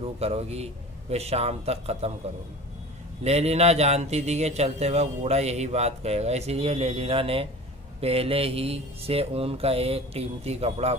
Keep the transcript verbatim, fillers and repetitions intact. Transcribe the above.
करोगी, वे शाम तक ख़त्म करोगी। लेलिना जानती थी कि चलते वक्त बूढ़ा यही बात कहेगा, इसलिए लेलिना ने पहले ही से ऊन का एक कीमती कपड़ा।